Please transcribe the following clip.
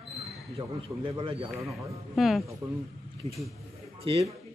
যখন সন্ধ্যেবেলা জ্বালানো হয় তখন কিছু তেল।